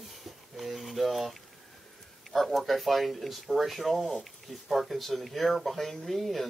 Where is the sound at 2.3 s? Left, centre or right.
Centre.